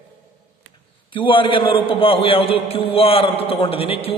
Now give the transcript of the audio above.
Q ಆರ್ಗೆ ಅನುರೂಪ ಬಾಹು ಯಾವುದು? Q R ಅಂತ ತಗೊಂಡಿದ್ದೀನಿ. ಕ್ಯೂ.